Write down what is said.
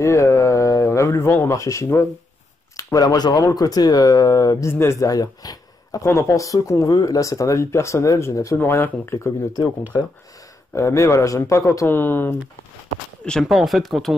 Et on a voulu vendre au marché chinois. Voilà, moi je vois vraiment le côté business derrière. Après, on en pense ce qu'on veut. Là, c'est un avis personnel. Je n'ai absolument rien contre les communautés, au contraire. Mais voilà, j'aime pas en fait quand on.